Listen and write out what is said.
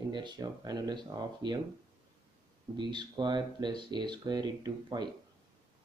Inertia of annulus half m b square plus a square into pi.